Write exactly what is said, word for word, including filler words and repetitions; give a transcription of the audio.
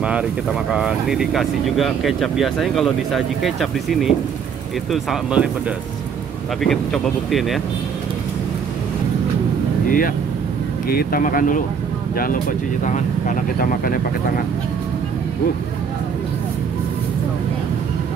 Mari kita makan. Ini dikasih juga kecap. Biasanya kalau disaji kecap di sini itu sambalnya pedas. Tapi kita coba buktiin ya. Iya, kita makan dulu. Jangan lupa cuci tangan karena kita makannya pakai tangan. Uh.